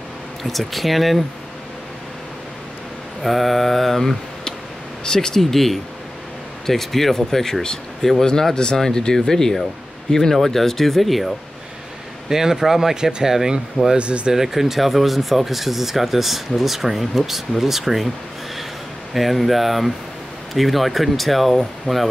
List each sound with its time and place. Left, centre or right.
0.4 s speech: centre
3.2 s speech: centre
5.0 s speech: centre
5.4 s speech: centre
12.3 s speech: centre
13.9 s speech: right
14.3 s speech: centre
19.1 s speech: centre